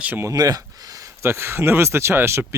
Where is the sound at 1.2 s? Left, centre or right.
Right.